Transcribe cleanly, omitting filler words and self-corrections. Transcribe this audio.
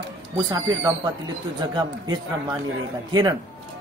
मुसाफिर दम्पतिले त्यो जग्गा बेच्न मानिरहेका थिएनन्।